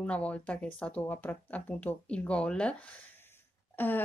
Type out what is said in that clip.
Una volta che è stato appunto il gol.